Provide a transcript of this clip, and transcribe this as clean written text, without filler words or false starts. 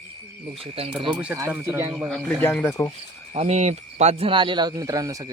बघू शकता. तर बघू शकता मित्रांनो, आपली गँग दाखव. आम्ही पाच जण आलेलो आहोत मित्रांनो सगळे.